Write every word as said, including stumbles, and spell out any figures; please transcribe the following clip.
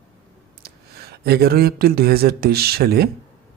এগারোই এপ্রিল দুই হাজার তেইশ সালে।